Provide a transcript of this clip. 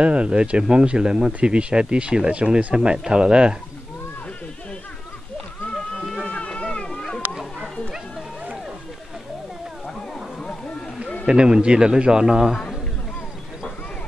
Lawv tsev Hmoob sis lawv muaj TV saib tib si lawm zoo li xab maim dhau lawm na. Tej neeg mus ncig lawv lub zos no.